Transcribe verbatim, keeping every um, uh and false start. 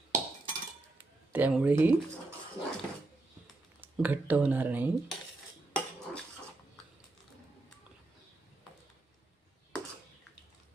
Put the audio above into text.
त्यामुळे ही घट्ट होणार नाही.